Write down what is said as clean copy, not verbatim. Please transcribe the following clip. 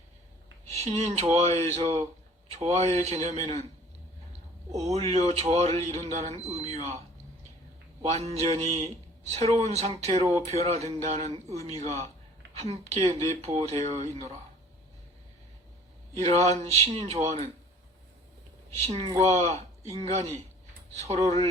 신인조화에서 조화의 개념에는 어울려 조화를 이룬다는 의미와 완전히 새로운 상태로 변화된다는 의미가 함께 내포되어 있노라. 이러한 신인조화는 신과 인간이 서로를